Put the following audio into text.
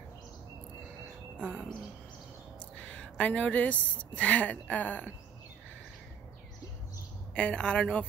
I noticed that, and I don't know if